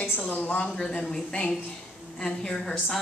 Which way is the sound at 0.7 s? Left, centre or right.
Centre.